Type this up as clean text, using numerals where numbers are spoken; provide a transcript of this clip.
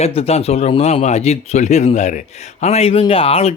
சேர்த்து தான் சொல்கிறோம்னு தான் அஜித் சொல்லியிருந்தார். ஆனால் இவங்க ஆளுக்கு.